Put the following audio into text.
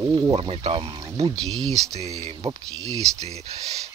Формы, там, буддисты, баптисты.